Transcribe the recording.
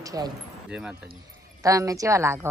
જય માતાજી. તમે કેવા લાગો?